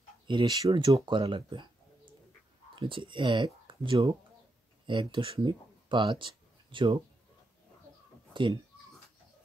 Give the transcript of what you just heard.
এই রেশিওর যোগ করা লাগবে। হচ্ছে 1 যোগ 1.5 যোগ 3।